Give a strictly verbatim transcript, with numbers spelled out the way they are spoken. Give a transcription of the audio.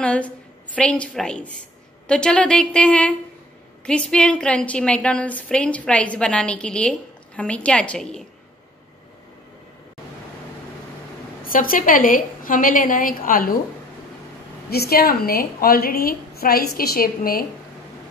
French fries. तो चलो देखते हैं crispy and crunchy McDonald's French fries बनाने के लिए हमें क्या चाहिए। सबसे पहले हमें लेना है एक आलू, जिसके हमने ऑलरेडी फ्राइज के शेप में।